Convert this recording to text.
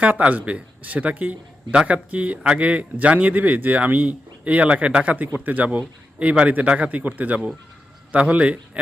ডাকাত আসবে, সেটা কি ডাকাত কি আগে জানিয়ে দিবে যে আমি এই এলাকায় ডাকাতি করতে যাব, এই বাড়িতে ডাকাতি করতে যাব? তাহলে।